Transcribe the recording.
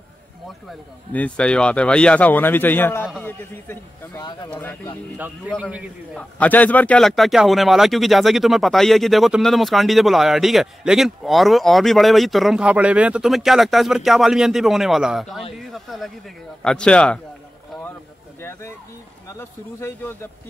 Most welcome. नहीं सही बात है भाई, ऐसा होना भी चाहिए। अच्छा इस बार क्या लगता है क्या होने वाला, क्योंकि जैसा कि तुम्हें पता ही है कि देखो तुमने तो मुस्कान डीजे बुलाया है, ठीक है, लेकिन और भी बड़े भाई तुर्रम खा पड़े हुए हैं, तो तुम्हें क्या लगता है इस बार क्या वाल्मीकि जयंती पे होने वाला है? सबसे अलग ही देखेगा। अच्छा, और जैसे कि मतलब शुरू से ही जो जबकि।